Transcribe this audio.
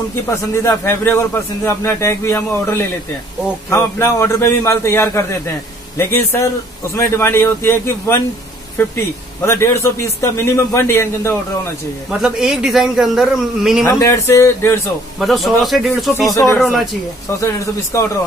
उनकी पसंदीदा फैब्रिक और पसंदीदा अपना टैग भी हम ऑर्डर ले लेते हैं। हम अपना ऑर्डर पे भी माल तैयार कर देते हैं, लेकिन सर उसमें डिमांड ये होती है कि 150 मतलब 150 पीस का minimum one design के अंदर ऑर्डर होना चाहिए। मतलब एक डिजाइन के अंदर मिनिमम 100 से 150, मतलब 100 से 150 पीस का ऑर्डर होना चाहिए। 100 से 150 पीस का ऑर्डर।